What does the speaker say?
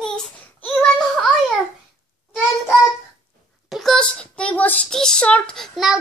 Even higher than that, because they was this short, now.